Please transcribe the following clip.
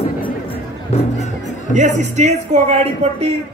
Yes स्टेजको अगाडिपट्टि।